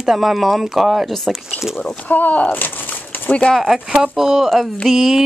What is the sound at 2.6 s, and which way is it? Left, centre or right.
Crumpling, left.